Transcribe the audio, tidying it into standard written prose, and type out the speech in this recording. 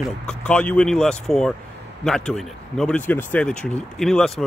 call you any less for not doing it. Nobody's going to say that you're any less of